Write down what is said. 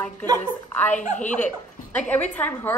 My goodness, I hate it. Like every time her.